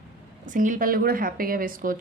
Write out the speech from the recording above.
Single పళ్ళు కూడా హ్యాపీగా వేసుకోవచ్చు.